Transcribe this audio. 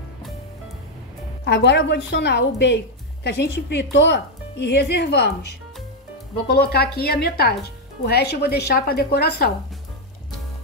Agora eu vou adicionar o bacon que a gente fritou e reservamos. Vou colocar aqui a metade. O resto eu vou deixar para decoração.